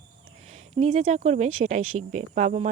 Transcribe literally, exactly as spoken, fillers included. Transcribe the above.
নিজে যা করবেন সেটাই শিখবে। বাবা মা।